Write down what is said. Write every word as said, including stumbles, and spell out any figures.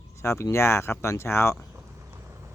ชอบกินหญ้าครับตอนเช้า